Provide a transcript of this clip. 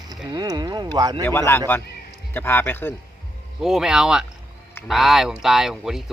หวาน เดี๋ยววันหลังก่อน จะพาไปขึ้น โอ้ ไม่เอาอ่ะ ตาย ผมตาย ผมกลัวที่